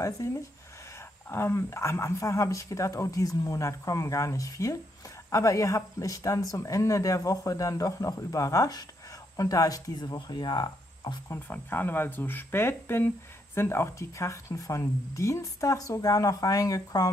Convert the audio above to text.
Weiß ich nicht. Am Anfang habe ich gedacht, oh, diesen Monat kommen gar nicht viel. Aber ihr habt mich dann zum Ende der Woche dann doch noch überrascht. Und da ich diese Woche ja aufgrund von Karneval so spät bin, sind auch die Karten von Dienstag sogar noch reingekommen.